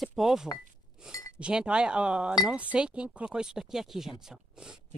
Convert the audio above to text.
Esse povo. Gente, olha, ó, não sei quem colocou isso daqui aqui, gente.